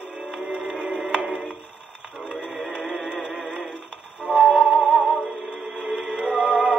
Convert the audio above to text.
Sweet Gloria.